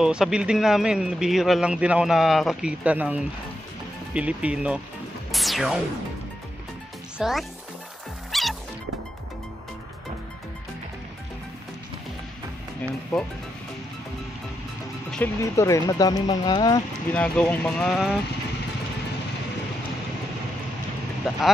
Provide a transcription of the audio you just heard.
Sa building namin, bihira lang din ako nakakita ng Pilipino. Yan. Ayan po. Actually dito rin, madami mga ginagawang mga daan.